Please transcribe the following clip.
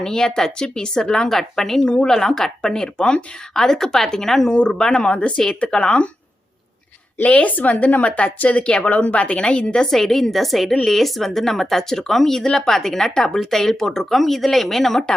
தனியாக தச்சு பீசர்லாம் கட் பண்ணி நூலெல்லாம் கட் பண்ணியிருப்போம். அதுக்கு பார்த்தீங்கன்னா 100 ரூபாய் நம்ம வந்து சேர்த்துக்கலாம். லேஸ் வந்து நம்ம தச்சதுக்கு எவ்வளோன்னு பார்த்தீங்கன்னா இந்த சைடு இந்த சைடு லேஸ் வந்து நம்ம தச்சிருக்கோம். இதில் பார்த்தீங்கன்னா டபுள் தையல் போட்டிருக்கோம். இதுலையுமே நம்ம